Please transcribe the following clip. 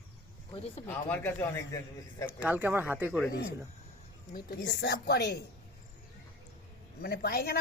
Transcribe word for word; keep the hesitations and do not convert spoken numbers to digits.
আমার কাছে অনেক দিন হিসাব করে। কালকে আমার হাতে করে দিয়েছিল। হিসাব করে মানে পায়খানা।